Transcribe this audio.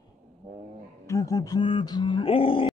这个追击啊！